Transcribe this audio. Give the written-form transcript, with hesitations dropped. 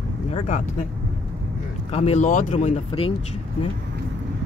Largado, né? Camelódromo aí na frente, né?